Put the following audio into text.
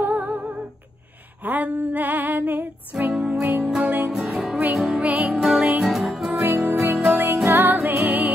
And then it's ring, ring-a-ling, ring, ring-a-ling, ring, ring-a-ling-a-ling.